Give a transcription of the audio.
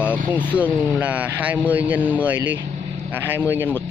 Khung xương là 20 x 10 ly, 20 x 1.